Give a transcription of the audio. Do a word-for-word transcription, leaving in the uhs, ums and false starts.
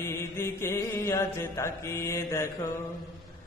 চারিদিকে আজ তাকিয়ে দেখো।